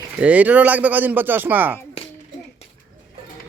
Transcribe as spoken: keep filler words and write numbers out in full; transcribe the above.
এইটারও লাগবে কদিন পর চশমা।